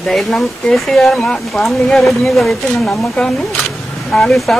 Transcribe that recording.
ధైర్యం. కేసీఆర్ మా రామలింగారెడ్డి మీద పెట్టిన నమ్మకాన్ని 4 సార్లు.